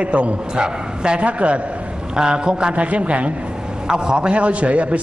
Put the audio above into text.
ตรง ครับ แต่ถ้าเกิด โครงการไทยเข้มแข็ง เอาของไปให้เขาเฉยไป